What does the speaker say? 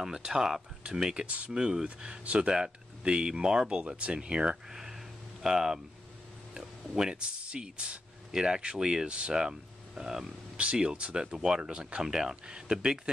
The top to make it smooth so that the marble that's in here, when it seats, it actually is sealed so that the water doesn't come down. The big thing